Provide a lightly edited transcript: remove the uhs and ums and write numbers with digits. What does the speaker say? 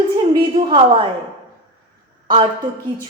মৃদু হাওয়ায়, আর তো কিছু।